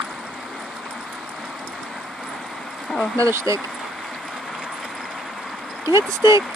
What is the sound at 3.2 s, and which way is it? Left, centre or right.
Speech, right.